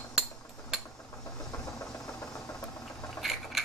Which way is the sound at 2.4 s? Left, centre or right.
Left.